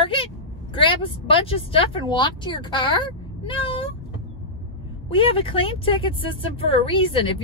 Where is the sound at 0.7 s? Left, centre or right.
Centre.